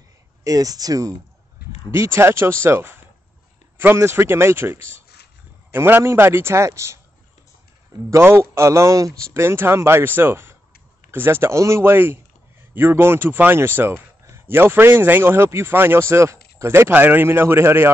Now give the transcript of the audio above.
Is to detach yourself from this freaking matrix. And what I mean by detach, go alone, spend time by yourself. Because that's the only way you're going to find yourself. Your friends ain't going to help you find yourself, because they probably don't even know who the hell they are.